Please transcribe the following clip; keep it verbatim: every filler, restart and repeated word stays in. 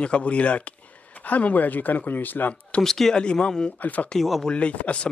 Kaburi lake. Haya mambo yajulikane kwenye Uislamu. Tumsikie al-Imamu al-Faqih Abu Layth.